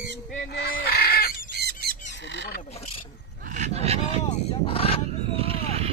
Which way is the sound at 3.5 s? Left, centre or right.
Right.